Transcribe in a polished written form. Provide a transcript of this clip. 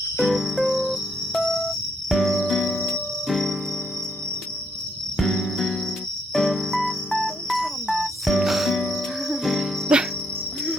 똥처럼 나왔어.